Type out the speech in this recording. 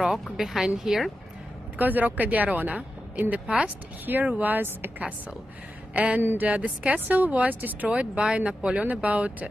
Rock behind here, it called Rocca di Arona. In the past, here was a castle, and this castle was destroyed by Napoleon about